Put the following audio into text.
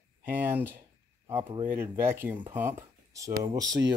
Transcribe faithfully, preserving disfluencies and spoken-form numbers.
hand operated vacuum pump. So we'll see you.